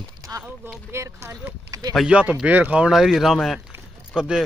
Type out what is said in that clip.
आओ गो बेर खा लियो। भैया तो बेर खावण आई रही राम है कदे।